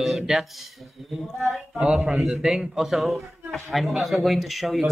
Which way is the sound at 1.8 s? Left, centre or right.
Centre.